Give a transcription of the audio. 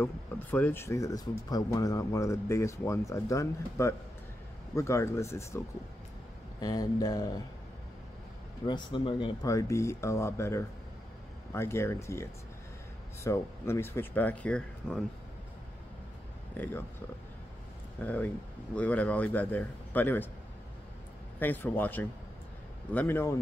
Of the footage. I think that this was probably one of the biggest ones I've done, but regardless, it's still cool. And the rest of them are going to probably be a lot better. I guarantee it. So let me switch back here on. There you go. So whatever, I'll leave that there. But anyways, thanks for watching. Let me know.